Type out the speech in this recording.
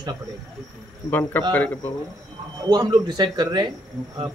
पड़ेगा। बंद कब करेगा बाबू? वो हम लोग डिसाइड कर रहे हैं।